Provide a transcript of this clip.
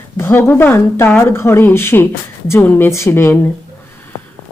ভগবান তার ঘরে এসে জন্মেছিলেন।